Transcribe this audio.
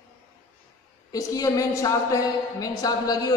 इसकी ये main shaft है, मेन शाफ्ट लगी।